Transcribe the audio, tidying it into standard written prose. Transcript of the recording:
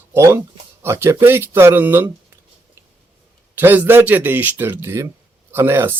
10. AKP iktidarının tezlerce değiştirdiği anayasa.